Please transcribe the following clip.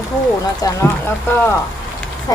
ทู่เนาะจ้ะเนาะ แล้วก็